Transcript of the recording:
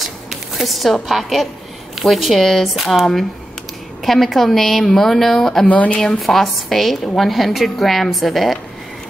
Crystal packet, which is chemical name monoammonium phosphate, 100 grams of it.